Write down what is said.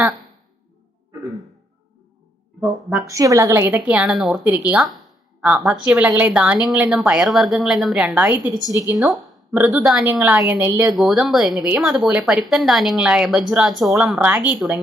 അപ്പോൾ ഭക്ഷ്യവിളകൾ ഏതൊക്കെയാണെന്ന് ഓർത്തിരിക്കുക. ഭക്ഷ്യവിളകളെ ധാന്യങ്ങളെന്നും പയർവർഗ്ഗങ്ങളെന്നും രണ്ടായി തിരിച്ചിരിക്കുന്നു. മൃദുധാന്യങ്ങളായ നെല്ല്, ഗോതമ്പ് എന്നിവയും അതുപോലെ പരുക്കൻ ധാന്യങ്ങളായ ബജ്റ, ചോളം, റാഗി തുടങ്ങിയ.